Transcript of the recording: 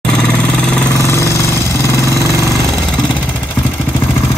(no speech)